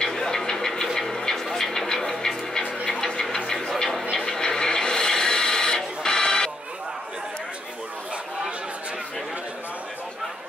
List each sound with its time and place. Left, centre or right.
0.0 s a sound: centre
0.9 s music: centre
4.2 s printer: centre
6.0 s music: centre